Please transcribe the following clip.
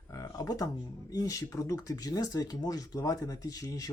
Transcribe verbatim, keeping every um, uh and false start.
Або там інші продукти бджільництва, які можуть впливати на ті чи інші.